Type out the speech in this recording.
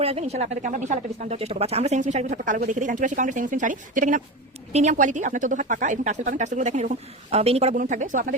আসবেন, ইনশাআল্লাহ আপনাদেরকে আমরা বিশাল একটা ডিসকাউন্ট দেওয়ার চেষ্টা করবো। আচ্ছা, আমরা সেমি শাড়িগুলো ঝটপট কালারগুলো দেখে দিই। 84 কাউন্টের সেমি শাড়ি, যেটা কিনা প্রিমিয়াম কোয়ালিটি, আপনার 14 হাত পাকা এবং টার্সেল পাবেন। টার্সেলগুলো দেখেন, এরকম বেনি করা বুনন থাকবে। সো আপনাদের।